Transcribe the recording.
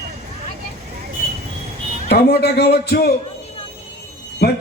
Tomato కావచ్చు.